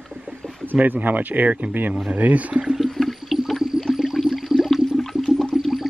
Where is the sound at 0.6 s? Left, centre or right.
Right.